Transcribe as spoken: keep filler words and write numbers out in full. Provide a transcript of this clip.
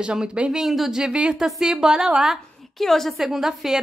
Seja muito bem-vindo, divirta-se, bora lá, que hoje é segunda-feira.